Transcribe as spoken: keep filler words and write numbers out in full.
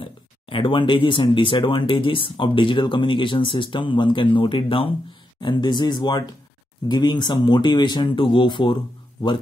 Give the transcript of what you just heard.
Advantages and disadvantages of digital communication system, one can note it down, and this is what giving some motivation to go for working.